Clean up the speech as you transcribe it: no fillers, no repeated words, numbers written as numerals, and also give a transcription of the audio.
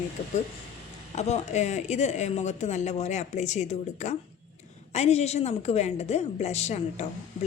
Makeup. അപ്പോൾ ഇത് മുഖത്ത് നല്ലപോലെ അപ്ലൈ ചെയ്ത് കൊടുക്കുക. അതിനുശേഷം നമുക്ക് വേണ്ടത് ബ്ലഷാണ് കേട്ടോ.